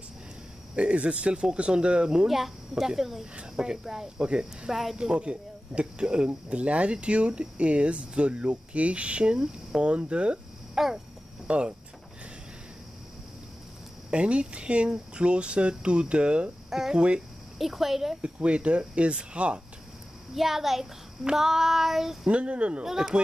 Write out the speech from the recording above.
Is it still focused on the moon? Yeah, definitely. Very bright. Okay. Brighter than the real. The latitude is the location on the Earth. Earth. Anything closer to the Earth. Equator. Equator is hot. Yeah, like Mars. No, no, no, no. No, not